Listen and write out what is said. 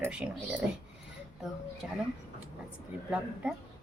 Kerosene হয়ে যাবে। তো চলো আজকের ব্লগটা।